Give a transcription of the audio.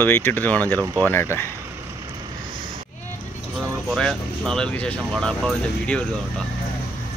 Wait ഇട്ടിട്ട് വേണം ചിലപ്പം പോകാനായിട്ട്. അപ്പോൾ നമ്മൾ കുറേ നാളുകൾക്ക് ശേഷം വടാപ്പാവിന്റെ വീഡിയോ എടുക്കാം കേട്ടോ.